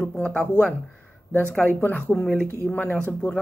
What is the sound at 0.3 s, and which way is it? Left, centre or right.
Speech, centre.